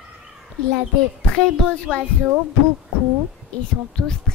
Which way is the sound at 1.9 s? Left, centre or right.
Left.